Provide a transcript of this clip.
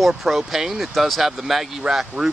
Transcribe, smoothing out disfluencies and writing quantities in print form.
Or propane. It does have the Maggie rack roof.